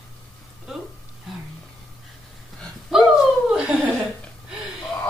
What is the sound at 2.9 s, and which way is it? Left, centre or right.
Dog, centre.